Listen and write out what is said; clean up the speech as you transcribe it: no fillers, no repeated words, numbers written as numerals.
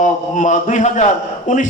2019।